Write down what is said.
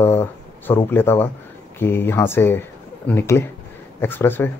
स्वरूप लेता हुआ कि यहाँ से निकले एक्सप्रेसवे।